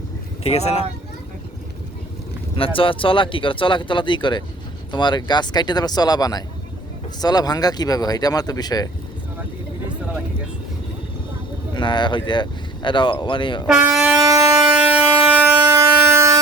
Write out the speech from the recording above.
ঠিক আছে না? না, চলা কি করে? চলা চলাতেই করে তোমার গাছ কাইটে তারপর চলা বানায়। চলা ভাঙ্গা কিভাবে হয় এটা আমার তো বিষয় না হইতে এটা মানে।